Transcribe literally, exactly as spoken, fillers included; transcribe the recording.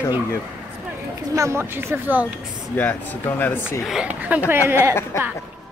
Show you. Because Mum watches the vlogs. Yeah, so don't let her see. I'm putting it at the back.